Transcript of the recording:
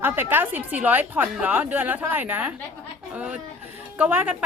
เอาแต่90 400ผ่อนเหรอ เดือนละเท่าไหร่นะ เออ ก็ว่ากันไป